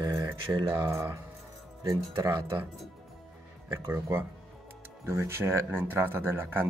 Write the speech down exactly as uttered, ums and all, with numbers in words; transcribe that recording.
Eh, c'è la l'entrata, eccolo qua, dove c'è l'entrata della candelina.